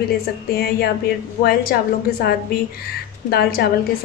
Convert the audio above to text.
ले सकते हैं या फिर बॉयल चावलों के साथ भी, दाल चावल के साथ।